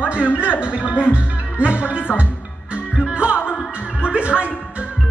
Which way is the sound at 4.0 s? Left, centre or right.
Right.